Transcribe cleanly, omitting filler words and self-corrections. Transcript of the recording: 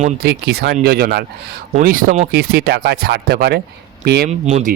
প্রধানমন্ত্রী কিষাণ যোজনার 19তম কিস্তির টাকা ছাড়তে পারে পিএম মোদি।